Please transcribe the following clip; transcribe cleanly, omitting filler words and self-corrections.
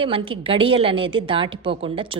మనకి గడియలు అనేది దాటిపోకుండా.